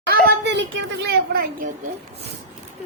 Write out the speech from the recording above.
நான் வந்து நிக்கிறதுக்குள்ள எப்படா இங்க வந்து?